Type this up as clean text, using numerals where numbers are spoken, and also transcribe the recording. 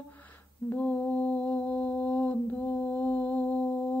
до, до.